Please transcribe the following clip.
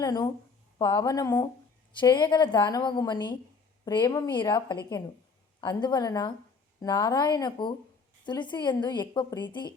పావనము చేయగల దానవగుమని ప్రేమమీర పలికెను. అందువలన నారాయణకు తులసియందు ఎక్కువ ప్రీతి.